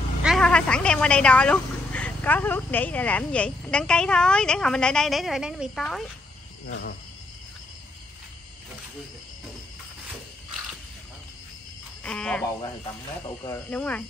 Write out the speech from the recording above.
À, thôi sẵn đem qua đây đo luôn. Có thước để làm gì? Đăng cây thôi, để hồi mình lại đây, để lại đây nó bị tối. À. Bỏ bầu ra thì tầm mét ok. Đúng rồi.